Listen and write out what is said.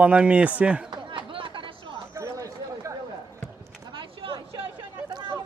На місці. Было хорошо. Давай еще, еще, еще, не останавливайся.